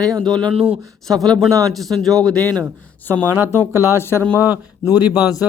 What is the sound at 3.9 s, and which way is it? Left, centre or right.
Speech, left.